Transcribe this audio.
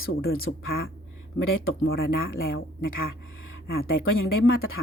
สู่เรือนศุภะไม่ได้ตกมรณะแล้วนะคะ แต่ก็ยังได้มาตรฐาน